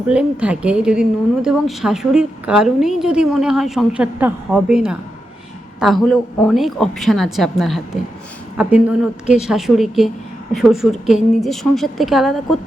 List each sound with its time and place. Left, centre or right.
0.1 s a woman's voice: centre